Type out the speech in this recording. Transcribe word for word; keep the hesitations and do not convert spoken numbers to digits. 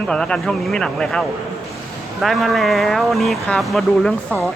ก่อนแล้วกันช่วงนี้มีหนังอะไรเข้า ได้มาแล้วนี่ครับมาดูเรื่อง Saw.